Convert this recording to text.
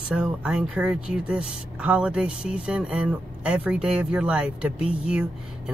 So I encourage you this holiday season and every day of your life to be you and